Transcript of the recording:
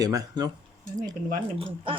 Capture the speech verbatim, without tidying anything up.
เดี๋ยวมาเนาะ นี่เป็นวันเนี่ยมึง